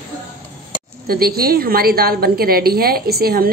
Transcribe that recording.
तो देखिए हमारी दाल बनके रेडी है। इसे हमने